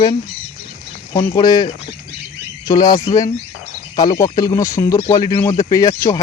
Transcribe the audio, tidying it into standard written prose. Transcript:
Phone করে চলে আসবেন। কালো ককটেলগুলো সুন্দর কোয়ালিটির মধ্যে পেয়ে যাচ্ছ।